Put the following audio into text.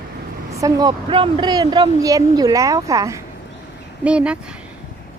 สงบร่มรื่นร่มเย็นอยู่แล้วค่ะ นี่นะคะ